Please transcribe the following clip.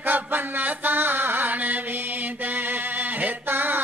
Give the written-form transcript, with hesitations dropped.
ڪفن ساڻ ويندين هتان.